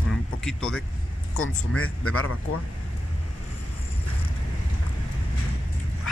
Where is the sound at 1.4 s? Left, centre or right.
Left.